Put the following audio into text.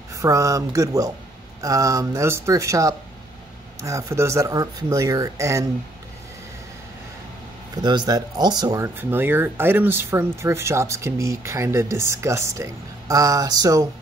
from Goodwill. That was a thrift shop, for those that aren't familiar, and for those that also aren't familiar, items from thrift shops can be kind of disgusting. So